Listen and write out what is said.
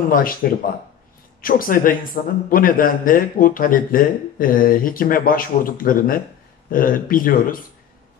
Kalınlaştırma. Çok sayıda insanın bu nedenle, bu taleple hekime başvurduklarını biliyoruz.